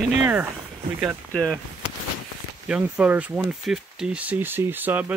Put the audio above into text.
In here we got the Youngfeller's 150cc side by